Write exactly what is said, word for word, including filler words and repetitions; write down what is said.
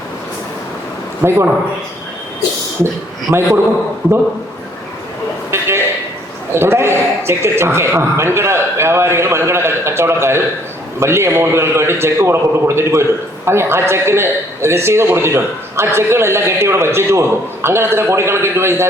Mic വേണോ? Mic കൊടുക്കും. എന്തോ? എവിടെ? Cheque cheque. ആ, ആ. വൻകിട വ്യാപാരികൾ, വൻകിട ക- കച്ചവടക്കാർ വലിയ എമൗണ്ടുകൾക്ക് വേണ്ടി ചെക്ക് കൂടെ കൊണ്ട് കൊടുത്തിട്ട് പോയിട്ടുണ്ട്. അതെ. ആ ചെക്കിന് രസീത് കൊടുത്തിട്ടുണ്ട്. ആ ചെക്കുകളെല്ലാം കെട്ടി ഇവിടെ വെച്ചിട്ടുമുണ്ട്. അങ്ങനെ എത്ര കോടിക്കണക്കിന് രൂപ.